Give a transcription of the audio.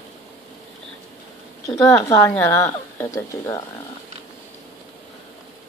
最多人返嘅啦，一定最多人啦。